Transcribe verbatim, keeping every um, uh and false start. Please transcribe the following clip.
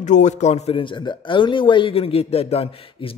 Draw with confidence, and the only way you're gonna get that done is